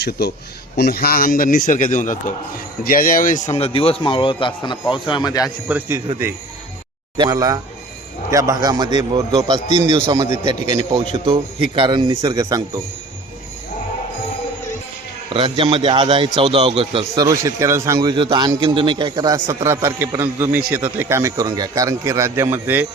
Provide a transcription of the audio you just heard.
येतो. म्हणून हा अंदाज निसर्ग देऊन जातो. ज्या ज्यावेळेस समजा दिवस मावळत असताना पावसाळ्यामध्ये अशी परिस्थिती होते, त्या मला त्या भागामध्ये जवळपास 3 दिवसामध्ये त्या ठिकाणी पाऊस येतो. हे कारण निसर्ग सांगतो. राज्यामध्ये आज आहे 14 ऑगस्ट. सर्व शेतकऱ्याला सांगू इच्छितो, आणखीन तुम्ही काय करा, 17 तारखेपर्यंत तुम्ही शेतातले कामे करून घ्या, कारण की राज्यामध्ये.